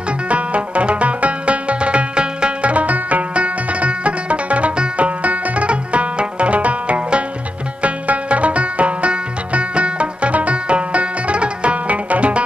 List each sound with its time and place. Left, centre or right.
0.3 s music: right
2.7 s music: right